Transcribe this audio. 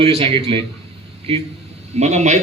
सांगितलंय की मला माहीत.